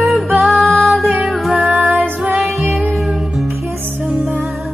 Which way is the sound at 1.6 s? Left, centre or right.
Right.